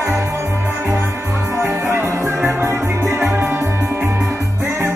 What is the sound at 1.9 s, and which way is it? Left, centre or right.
Music, right.